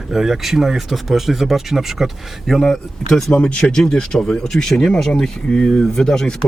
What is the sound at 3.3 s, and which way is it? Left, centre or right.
Speech, left.